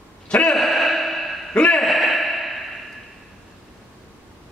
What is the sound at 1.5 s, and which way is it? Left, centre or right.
Speech, left.